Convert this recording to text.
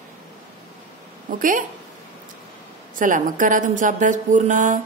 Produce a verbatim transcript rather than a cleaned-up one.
Okay, चला मग करा तुमचा अभ्यास पूर्ण.